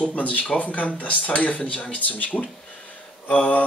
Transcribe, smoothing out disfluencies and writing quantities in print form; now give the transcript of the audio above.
Man sich kaufen kann. Das Teil hier finde ich eigentlich ziemlich gut.